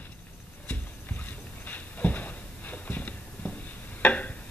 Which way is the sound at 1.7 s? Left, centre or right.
Left.